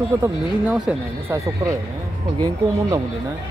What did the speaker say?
これ多分塗り直しじゃないね。最初からだよね。これ現行もんだもんでね。